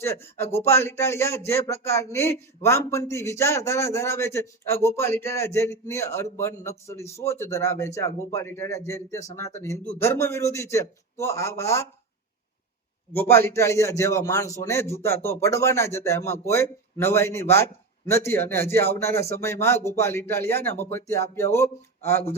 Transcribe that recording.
છે, આ ગોપાલ ઇટાલિયા જે પ્રકારની વામપંથી વિચારધારા ધરાવે છે, આ ગોપાલ ઇટાલિયા જે રીતની અર્બન નક્સલી સોચ ધરાવે છે, આ ગોપાલ ઇટાલિયા જે રીતે સનાતન હિન્દુ ધર્મ વિરોધી છે, તો આવા ગોપાલ ઇટાલિયા જેવા માણસોને જૂતા તો પડવાના જ હતા, એમાં કોઈ નવાઈની વાત નથી. અને હજી આવનારા સમયમાં ગોપાલ ઇટાલિયાના મફતિયા આપ્યાઓ આ.